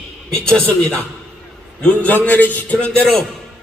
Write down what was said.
미쳤습니다. 윤석열이 시키는 대로.